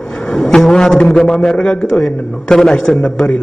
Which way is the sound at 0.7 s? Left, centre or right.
Centre.